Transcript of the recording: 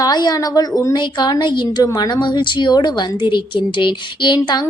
தாயானவள் உன்னை காண இன்று மனமகிழ்ச்சியோடு வந்திருக்கின்றேன். என்.